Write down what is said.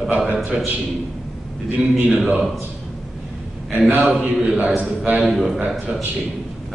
About that touching. It didn't mean a lot. And now he realized the value of that touching.